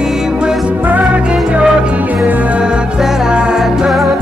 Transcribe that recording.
Whisper in your ear that I love.